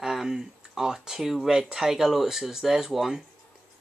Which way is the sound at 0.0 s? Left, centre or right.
Centre.